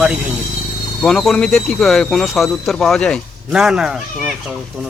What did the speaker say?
বাড়ি ভেঙেছে। বনকর্মীদের কি কোনো সদুত্তর পাওয়া যায়? না না, কোনো।